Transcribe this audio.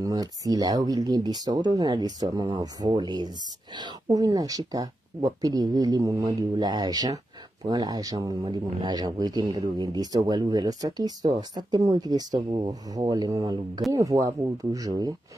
Manti la, ou vin gen de store, ou te jwenn a de store, manman vòlèz. Ou vin la chita, w ap pede rele moun mande yo lajan, pran lajan moun, mande moun lajan prete, m tande ou gen de store, ou pral ouvè lòt store, ki store? Sa k te mouri kite store pou vòlè manman lougawou. Gen vwa pou ou toujou, wi.